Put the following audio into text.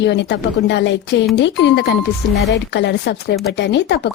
వీడియోని తప్పకుండా లైక్ చేయండి. క్రింద కనిపిస్తున్న red colour subscribe button ని తప్పకుండా.